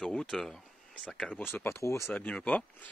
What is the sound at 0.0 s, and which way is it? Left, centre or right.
Speech, centre.